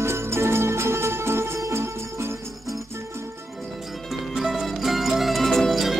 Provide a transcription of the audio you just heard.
(no speech)